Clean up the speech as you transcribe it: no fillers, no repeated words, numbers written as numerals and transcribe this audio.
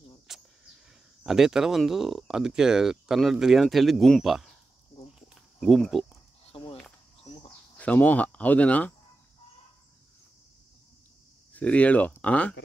ಅದೇ ಥರ ಒಂದು ಅದಕ್ಕೆ ಕನ್ನಡದಲ್ಲಿ ಏನಂತ ಹೇಳಿ ಗುಂಪ, ಗುಂಪು, ಸಮೂಹ, ಹೌದೇನಾ? ಸರಿ ಹೇಳು. ಹಾಂ.